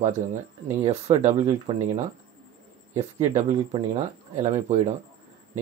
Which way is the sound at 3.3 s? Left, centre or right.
Right.